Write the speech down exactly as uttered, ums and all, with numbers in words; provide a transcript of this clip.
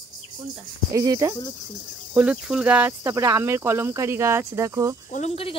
কোনটা? এই যে এটা হলুদ ফুল, হলুদ ফুল গাছ, তারপরে আমের কলমকারি গাছ দেখো। কলমকারি।